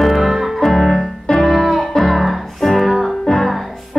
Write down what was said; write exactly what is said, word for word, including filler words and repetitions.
八二，一二三二。